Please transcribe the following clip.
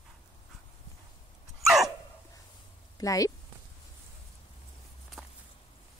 Bleib.